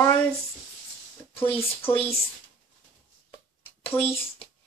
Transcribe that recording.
Please, please, please.